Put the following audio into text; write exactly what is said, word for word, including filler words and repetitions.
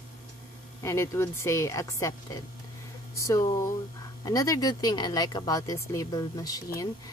And it would say accepted. So another good thing I like about this label machine.